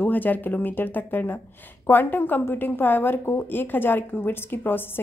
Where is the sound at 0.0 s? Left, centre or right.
Left.